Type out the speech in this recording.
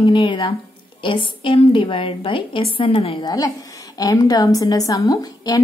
എങ്ങനെ എഴുതാം? SM divide by SN എന്ന് എഴുതാം, അല്ലെ? M ടേംസിന്റെ സമ്മും N.